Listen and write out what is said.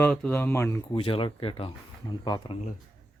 ഭാഗത്ത് മൺകൂജകളൊക്കെ കേട്ടോ, മൺപാത്രങ്ങൾ.